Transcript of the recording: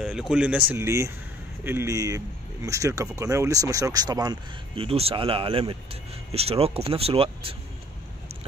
لكل الناس اللي مشتركة في القناة واللي لسه ما اشتركش طبعا يدوس على علامة اشتراك، وفي نفس الوقت.